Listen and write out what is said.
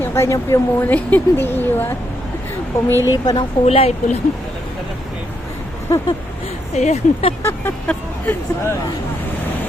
Yung kanyang piyumune, hindi iwan. Pumili pa ng kulay, pula. Ayan.